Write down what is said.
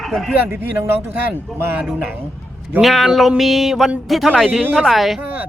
เพื่อนๆ พี่ๆ น้องๆ ทุกท่านมาดูหนัง งานเรามีวันที่เท่าไหร่ถึงเท่าไหร่ 25